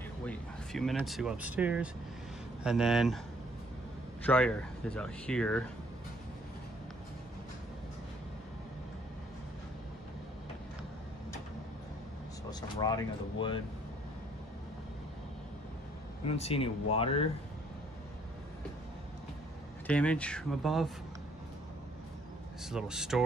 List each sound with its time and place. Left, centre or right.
0.2 s speech: centre
4.2 s speech: centre
12.4 s speech: centre
16.3 s speech: centre
19.9 s speech: centre
22.6 s speech: centre